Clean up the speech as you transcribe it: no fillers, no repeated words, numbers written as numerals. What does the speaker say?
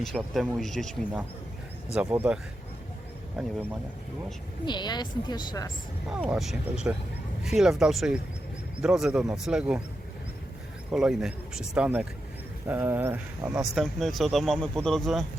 Lat temu i z dziećmi na zawodach. A nie wiem, Mania, byłaś? Nie, ja jestem pierwszy raz. No właśnie, także chwilę w dalszej drodze do noclegu. Kolejny przystanek. A następny, co tam mamy po drodze?